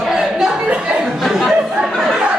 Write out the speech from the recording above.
Nothing.